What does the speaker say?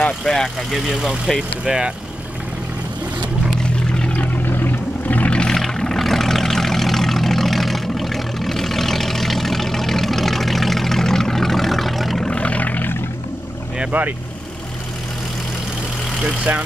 Out back, I'll give you a little taste of that. Yeah, buddy. Good sound.